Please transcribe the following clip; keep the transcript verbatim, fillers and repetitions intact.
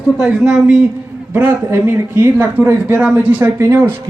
Tutaj z nami brat Emilki, dla której zbieramy dzisiaj pieniążki.